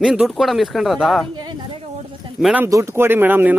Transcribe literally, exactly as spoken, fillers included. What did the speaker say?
ನೀನು ದುಡ್ಡು ಕೊಡಮ್ ಇಸ್ಕೊಂಡ್ರದ? ನರೇಗ ಓಡ್ಬೇಕಂತ. ಮೇಡಮ್, ದುಡ್ಡು ಕೊಡಿ ಮೇಡಮ್ ನೀನು.